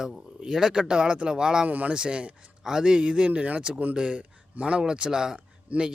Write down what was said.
இடக்கட்ட காலத்தில் வாழாமல் மனுஷன் அது இதுன்னு நினச்சி கொண்டு மன உளைச்சலாக இன்றைக்கி.